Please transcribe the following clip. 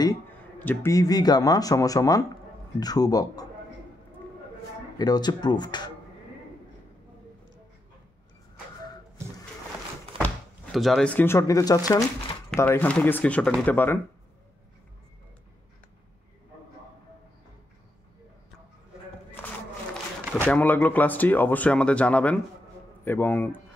যে PV gamma সমান ধ্রুবক, এটা হচ্ছে প্রুফড। তো যারা স্ক্রিনশট নিতে চাচ্ছেন তারা এখান থেকে স্ক্রিনশটটা নিতে পারেন। তো কেমন লাগলো ক্লাসটি অবশ্যই আমাদের জানাবেন এবং।